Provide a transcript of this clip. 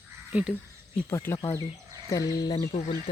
ఇటు ఈ పొట్లపాదు తెల్లని పువ్వులతో.